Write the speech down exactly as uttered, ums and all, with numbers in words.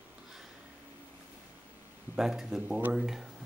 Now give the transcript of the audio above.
Back to the board.